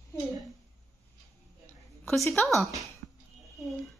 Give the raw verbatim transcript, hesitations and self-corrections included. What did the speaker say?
ଖୁସି ତ?